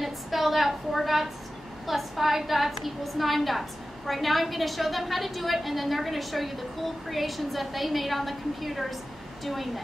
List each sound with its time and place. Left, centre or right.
0.0 s a woman's voice: centre